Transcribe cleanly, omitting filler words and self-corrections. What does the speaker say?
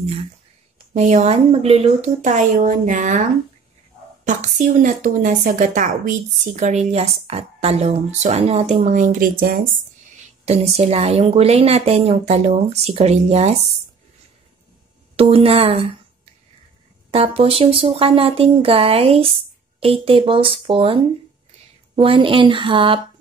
Ngayon, magluluto tayo ng paksiw na tuna sa gata with sigarilyas at talong. So, ano ating mga ingredients? Ito na sila. Yung gulay natin, yung talong, sigarilyas, tuna. Tapos, yung suka natin guys, 8 tablespoon, 1 1/2.